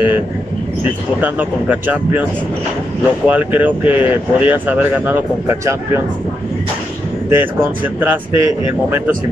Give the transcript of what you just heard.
Disputando Concachampions, lo cual creo que podías haber ganado Concachampions. Desconcentraste en momentos.